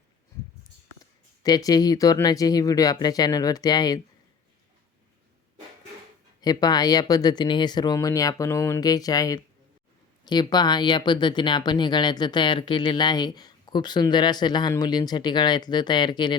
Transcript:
त्याचेही तोरणाचेही व्हिडिओ आपल्या चॅनलवरती आहेत. हे पहा, या पद्धतीने हे सर्व मणी आपण ओवून घ्यायचे आहेत. हे पहा, या पद्धतीने आपण हे गळ्यातलं तयार केलेलं आहे. खूप सुंदर असं लहान मुलींसाठी गळ्यातलं तयार केलेलं.